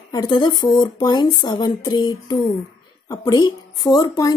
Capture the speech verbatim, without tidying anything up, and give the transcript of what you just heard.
அடுத்தது four point seven three two அப்படி four point.